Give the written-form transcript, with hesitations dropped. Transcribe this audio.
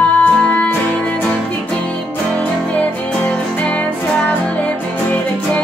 And if you give me a minute, a man's got a limit. I can't.